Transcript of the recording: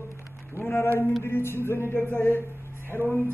두 나라 인민들이 친선의 역사에 새로운.